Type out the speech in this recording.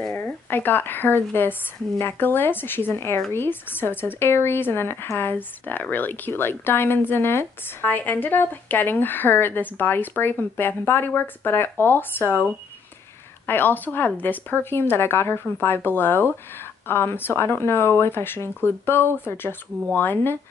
There. I got her this necklace. She's an Aries, so it says Aries, and then it has that really cute like diamonds in it. I ended up getting her this body spray from Bath & Body Works, but I also have this perfume that I got her from Five Below. So I don't know if I should include both or just one.